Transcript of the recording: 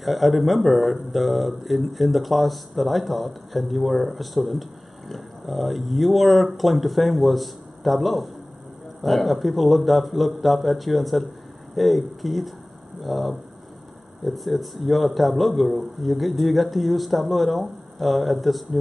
I remember in the class that I taught, and you were a student, your claim to fame was Tableau. Right? Yeah. People looked up at you and said, "Hey, Keith, you're a Tableau guru. Do you get to use Tableau at all at this new